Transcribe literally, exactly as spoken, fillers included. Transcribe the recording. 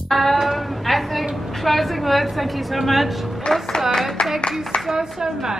Um, I think closing words, thank you so much. Also, thank you so, so much.